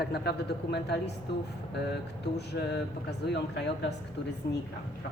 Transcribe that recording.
Tak naprawdę dokumentalistów, którzy pokazują krajobraz, który znika.